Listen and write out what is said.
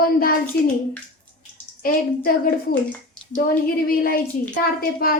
2 दालचिनी, 1 दगडफूल, 2 हिरवी इलायची, 4 ते 5.